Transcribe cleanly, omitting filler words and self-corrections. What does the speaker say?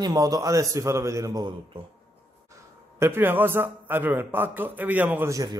Ogni modo adesso vi farò vedere un po' tutto. Per prima cosa apriamo il pacco e vediamo cosa ci arriva.